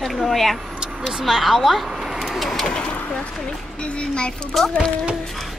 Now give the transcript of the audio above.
Yeah. This is my agua. This is my fugo.